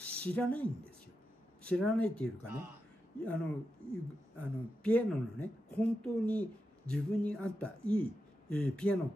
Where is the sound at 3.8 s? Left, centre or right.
Right.